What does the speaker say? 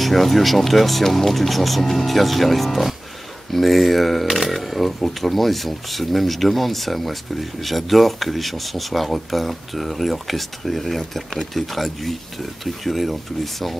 Je suis un vieux chanteur, si on me monte une chanson d'une tierce, j'y arrive pas. Mais autrement, même je demande ça, moi, j'adore que les chansons soient repeintes, réorchestrées, réinterprétées, traduites, triturées dans tous les sens.